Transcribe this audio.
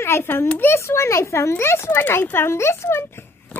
I found this one, I found this one, I found this one.